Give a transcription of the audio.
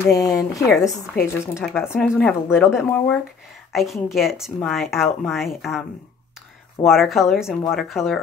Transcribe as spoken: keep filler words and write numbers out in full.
Then here, this is the page I was gonna talk about. Sometimes when I have a little bit more work, I can get my out my um, watercolors and watercolor.